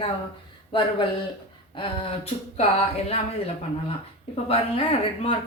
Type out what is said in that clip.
வறுவல், சுக்கா எல்லாமே இதில் பண்ணலாம். இப்போ பாருங்கள், ரெட் மார்க்.